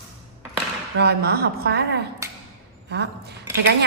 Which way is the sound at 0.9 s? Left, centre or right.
Right.